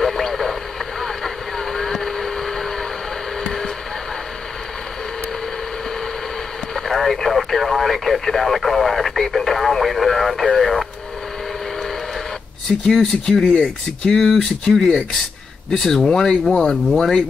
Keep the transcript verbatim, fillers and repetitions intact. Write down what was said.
All right, South Carolina, catch you down the coax, Peeping Tom, Windsor, Ontario. C Q, C Q D X, C Q, C Q D X. This is one eight one, one eight.